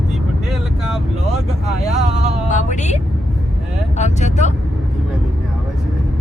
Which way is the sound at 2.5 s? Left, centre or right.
Left.